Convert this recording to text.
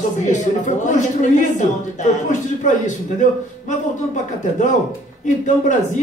Sobre isso. Ele foi construído para isso, entendeu? Mas voltando para a catedral, então Brasília.